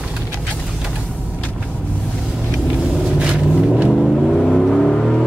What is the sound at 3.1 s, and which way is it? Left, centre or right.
Vehicle, centre.